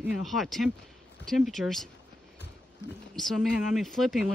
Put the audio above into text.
hot temperatures. So man, I mean, flipping.